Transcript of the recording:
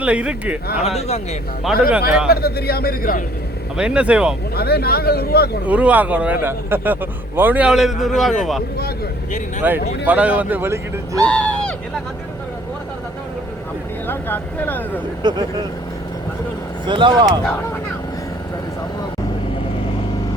இருக்கு. மடுகங்க. பயன்படுத்த தெரியாம இருக்கிறாங்க. அப்ப என்ன செய்வோம்? அதை நாங்கள் உருவாக்கணும். உருவாக்கணும். வேண்டாம், வவுனியாவில இருந்து உருவாக்குவா. உருவாக்கணும். ரைட், படகு வந்து வெளிக்கிடுச்சு. அப்படியெல்லாம் கத்தல. செலவா. சரி, சமூக.